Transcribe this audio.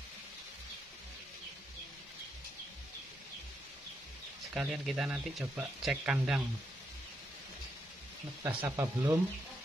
Sekalian kita nanti coba cek kandang, netas apa belum.